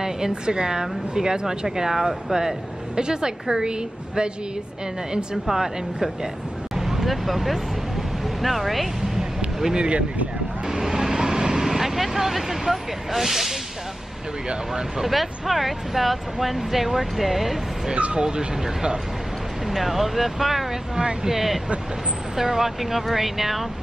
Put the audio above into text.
Instagram if you guys want to check it out, but it's just like curry, veggies in an Instant Pot and cook it. Is it focus? No, right? We need to get a new camera. I can't tell if it's in focus. Oh, I think so. Here we go, we're in focus. The best part about Wednesday work days is Folgers in your cup. No, the farmer's market. So we're walking over right now.